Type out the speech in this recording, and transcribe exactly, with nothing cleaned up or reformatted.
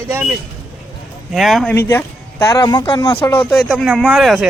હે એમ ત્યાં તારા મકાનમાં સડો તોય તમને મારે છે.